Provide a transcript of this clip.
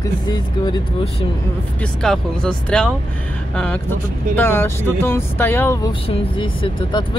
Здесь, говорит, в общем, в песках он застрял. Кто-то, да, что-то он стоял, в общем, здесь этот.